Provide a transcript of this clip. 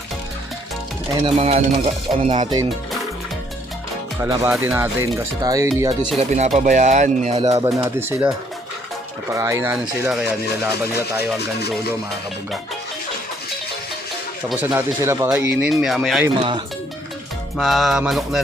Ayan ang mga ano, ng, ano natin. Kalapati natin. Kasi tayo hindi natin sila pinapabayaan. Nilalaban natin sila. Napakain natin sila kaya nilalaban nila tayo hanggang dulo, mga kabuga. Tapusan natin sila pakainin. Maya maya ay mga manok na.